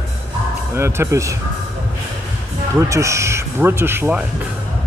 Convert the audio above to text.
Teppich. British like.